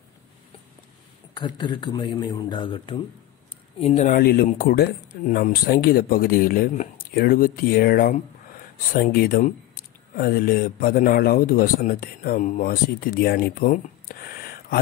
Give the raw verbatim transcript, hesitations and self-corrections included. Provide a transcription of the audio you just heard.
கர்த்தருக்கு மகிமை உண்டாகட்டும். இந்த நாளிலும் கூட நாம் சங்கீத பகுதியில் எழுபத்தி ஏழாம் சங்கீதம் அதில் பதினாலாவது வசனத்தை நாம் வாசித்து தியானிப்போம்.